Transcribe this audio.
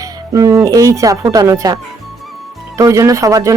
এই চা, ফোটানো চা। তো ওই জন্য সবার জন্য।